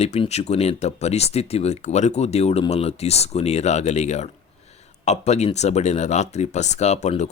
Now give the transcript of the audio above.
అనిపించుకునేంత పరిస్థితి వరకు దేవుడు మనల్ని తీసుకుని రాగలిగాడు. అప్పగించబడిన రాత్రి పస్కా పండుగ.